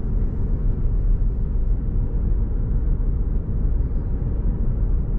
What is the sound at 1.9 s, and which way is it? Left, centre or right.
Vehicle, centre.